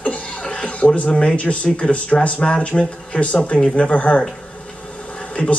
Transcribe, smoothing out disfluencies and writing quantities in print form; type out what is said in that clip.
What is the major secret of stress management? Here's something you've never heard. People